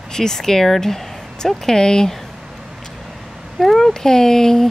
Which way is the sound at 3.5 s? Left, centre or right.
Centre.